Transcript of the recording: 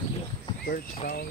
Bird sound.